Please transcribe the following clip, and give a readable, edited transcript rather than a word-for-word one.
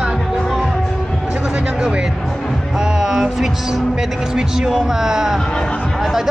Kasi gusto niyang gawin, switch, pwedeng i-switch yung